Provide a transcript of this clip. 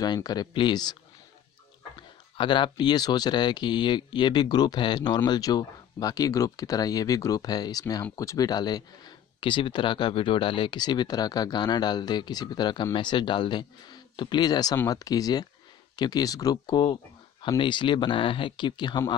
Join करें please. अगर आप ये सोच रहे हैं कि ये भी ग्रुप है, नॉर्मल जो बाकी ग्रुप की तरह ये भी ग्रुप है, इसमें हम कुछ भी डालें, किसी भी तरह का वीडियो डालें, किसी भी तरह का गाना डाल दें, किसी भी तरह का मैसेज डाल दें, तो प्लीज़ ऐसा मत कीजिए, क्योंकि इस ग्रुप को हमने इसलिए बनाया है क्योंकि हम।